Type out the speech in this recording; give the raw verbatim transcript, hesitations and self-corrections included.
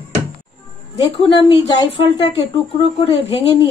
দেখুন, আমি জায়ফলটাকে টুকরো করে ভেঙে নিয়ে।